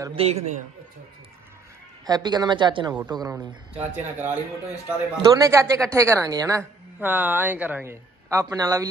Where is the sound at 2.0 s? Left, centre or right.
Centre.